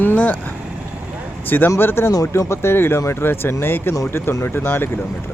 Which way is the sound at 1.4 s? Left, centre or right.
Left.